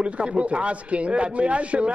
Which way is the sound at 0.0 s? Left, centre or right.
Right.